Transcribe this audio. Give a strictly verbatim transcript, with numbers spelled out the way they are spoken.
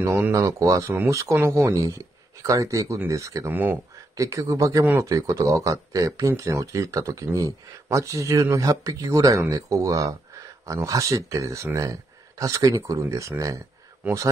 の女の子はその息子の方に惹かれていくんですけども、結局化け物ということが分かってピンチに陥った時に、街中のひゃっぴきぐらいの猫が、あの、走ってですね、助けに来るんですね。もう最